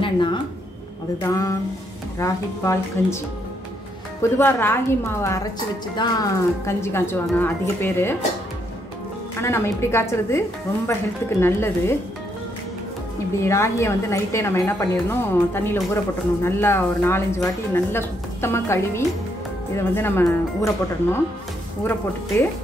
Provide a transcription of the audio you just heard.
என்னென்னா அதுதான் ராகி பால் கஞ்சி. பொதுவாக ராகி மாவை அரைச்சி வச்சு தான் கஞ்சி காய்ச்சுவாங்க அதிக பேர். ஆனால் நம்ம இப்படி காய்ச்சறது ரொம்ப ஹெல்த்துக்கு நல்லது. இப்படி ராகியை வந்து நைட்டே நம்ம என்ன பண்ணிடணும், தண்ணியில் ஊற போட்டுடணும். நல்லா ஒரு 4-5 வாட்டி நல்லா சுத்தமாக கழுவி இதை வந்து நம்ம ஊற போட்டுடணும். ஊற போட்டுட்டு